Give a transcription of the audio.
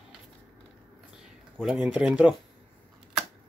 Kulang intro-intro.